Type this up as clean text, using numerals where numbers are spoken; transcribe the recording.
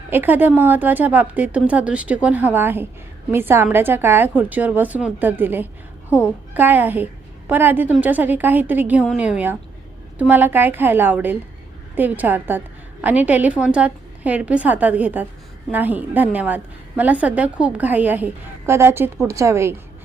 एखाद्या महत्त्वाच्या बाबतीत तुमचा दृष्टिकोन हवा आहे. मी चामड्याच्या काळ्या खुर्चीवर बसून उत्तर दिले. हो, काय आहे? पण आधी तुमच्यासाठी काहीतरी घेऊन येऊया. तुम्हाला काय खायला आवडेल? ते विचारतात आणि टेलिफोनचा हेडपीस हातात घेतात. नाही, धन्यवाद. मला सध्या खूप घाई आहे. कदाचित पुढच्या वेळी.